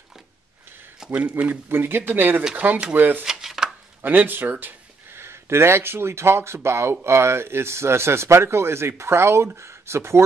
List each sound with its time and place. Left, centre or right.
1.0 s a sound: centre
1.4 s speech: right
3.3 s chopping: centre
4.0 s speech: right